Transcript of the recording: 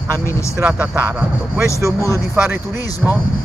amministrata Taranto. Questo è un modo di fare turismo?